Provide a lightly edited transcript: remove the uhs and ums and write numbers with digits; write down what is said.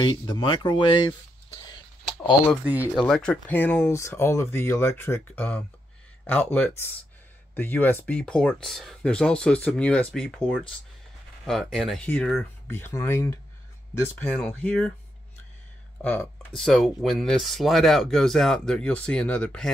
The microwave, all of the electric panels, all of the electric outlets, the USB ports. There's also some USB ports and a heater behind this panel here. So when this slide out goes out, there you'll see another panel.